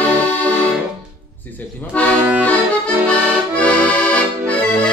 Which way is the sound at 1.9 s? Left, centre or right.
Left.